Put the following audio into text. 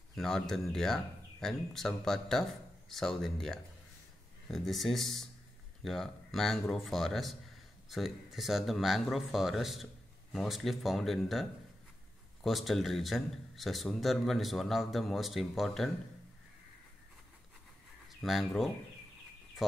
Northern India and some part of South India. So this is the mangrove forest. So these are the mangrove forest mostly found in the coastal region. So Sundarban is one of the most important mangrove.